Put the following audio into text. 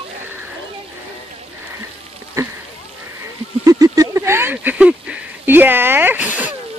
Yes.